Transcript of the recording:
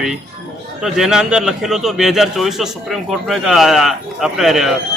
તો જેના અંદર લખેલું હતું 2024 સુપ્રીમ કોર્ટનો એક આપણે.